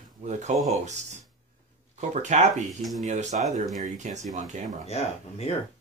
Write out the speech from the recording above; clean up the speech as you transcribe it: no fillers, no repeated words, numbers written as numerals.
With a co-host, Corporate Cappy. He's on the other side of the room here. You can't see him on camera. Yeah, I'm here.